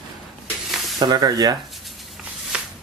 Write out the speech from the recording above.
再来点盐。